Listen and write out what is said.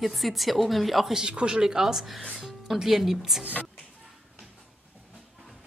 Jetzt sieht es hier oben nämlich auch richtig kuschelig aus und Lien liebt's.